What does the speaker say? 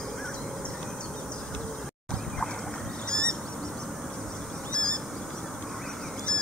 (no speech)